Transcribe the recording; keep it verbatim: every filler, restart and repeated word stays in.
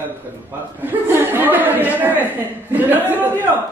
Lo que nos pasa. No, ya le, ya no le dolió.